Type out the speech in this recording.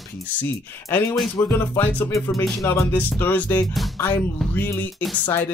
PC. Anyways, we're gonna find some information out on this Thursday. I'm really excited.